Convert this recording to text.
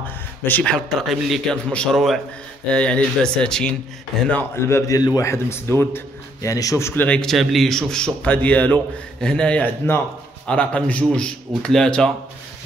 ماشي بحال الترقيم اللي كان في مشروع يعني البساتين. هنا الباب ديال الواحد مسدود، يعني شوف شكون اللي غيكتب ليه، شوف الشقة ديالو. هنايا عندنا رقم 2 و3.